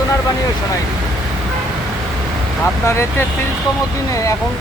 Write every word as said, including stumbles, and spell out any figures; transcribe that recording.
বাণীও শোনাইনি। আপনার এই তেত্রিশতম দিনে এখন।